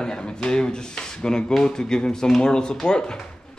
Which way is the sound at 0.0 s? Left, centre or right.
Left.